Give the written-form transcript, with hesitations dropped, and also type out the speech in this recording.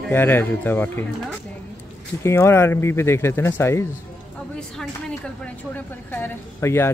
प्यारा है जूता वाकई। कहीं और RMB पे देख लेते हैं ना साइज। अब इस हंट में निकल पड़े, छोड़े पर खैर है। और यार।